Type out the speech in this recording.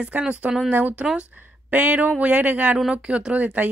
Los tonos neutros, pero voy a agregar uno que otro detalle.